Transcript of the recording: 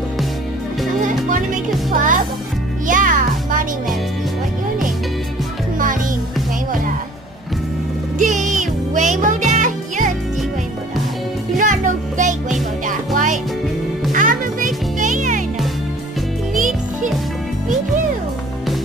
Want to make a club? Yeah, Money Ramsey. What's your name? Money Rainbow Dash. D Rainbow Dash? You're D Rainbow Dash. You're not no fake Rainbow Dash, right? I'm a big fan. Me too. Me too.